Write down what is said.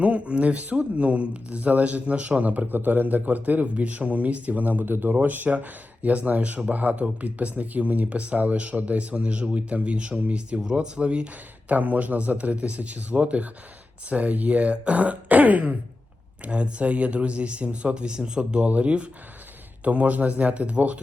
Ну, не всю, ну, залежить на що. Наприклад, оренда квартири в більшому місті, вона буде дорожча. Я знаю, що багато підписників мені писали, що десь вони живуть там в іншому місті, в Вроцлаві. Там можна за 3000 злотих. Це є, друзі, 700-800 доларів. То можна зняти двох.